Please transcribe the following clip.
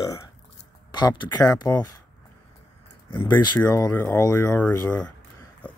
Pop the cap off, and basically all they are is a